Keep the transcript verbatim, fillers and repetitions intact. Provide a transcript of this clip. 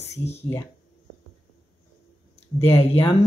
See here, they are yummy.